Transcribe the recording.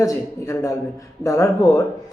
আছে, এখানে ডালবেন। ডালার পর